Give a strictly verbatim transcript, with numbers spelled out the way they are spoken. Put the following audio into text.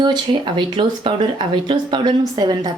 છે આ weight loss powder. આ વેઇટ લોસ પાવડરનું સેવન.